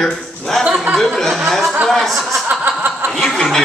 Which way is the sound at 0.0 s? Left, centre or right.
Centre.